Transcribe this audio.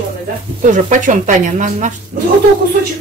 Да? Тоже почем, Таня? Вот кусочек.